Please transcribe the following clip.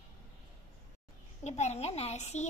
இங்கே பாருங்க, நான்.